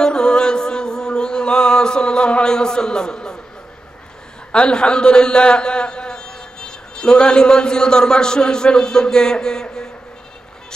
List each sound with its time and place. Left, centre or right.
0.0 s music: centre
4.5 s a man's voice: left